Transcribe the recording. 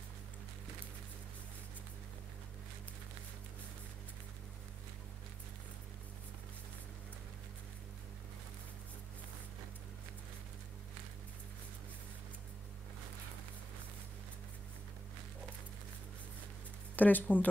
3 puntos.